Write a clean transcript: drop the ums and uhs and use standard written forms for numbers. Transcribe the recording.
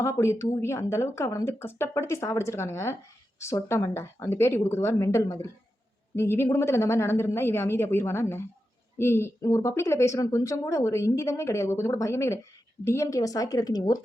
பொடியை தூவி அந்த அளவுக்கு அவனை வந்து கஷ்டப்படுத்தி சாவடிச்சிருக்கானுங்க. சொட்ட மண்டை அந்த பேட்டி கொடுக்குதுவார் மெண்டல் மாதிரி. நீ இவன் குடும்பத்தில் இந்த மாதிரி நடந்திருந்தா இவன் அமைதியாக போயிடுவானா என்ன? ஏய், ஒரு பப்ளிக்ல பேசுறோன்னு கொஞ்சம் கூட ஒரு இங்கிதமே கிடையாது, கொஞ்சம் கூட பயமே கிடையாது. டிஎம்கேவை சாய்க்கிறதுக்கு நீ.